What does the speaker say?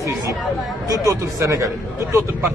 Libre. Tout autre Sénégalais, tout autre.